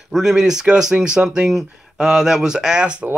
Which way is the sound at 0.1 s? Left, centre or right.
Centre.